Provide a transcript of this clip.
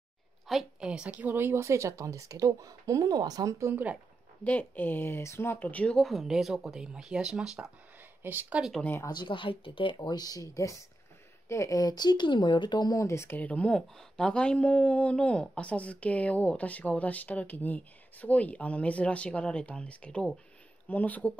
はい、先ほど言い忘れちゃったんですけど、揉むのは3分ぐらいで、その後15分冷蔵庫で今冷やしました。しっかりとね、味が入ってて美味しいです。で、地域にもよると思うんですけれども、長芋の浅漬けを私がお出しした時にすごい珍しがられたんですけど、ものすごく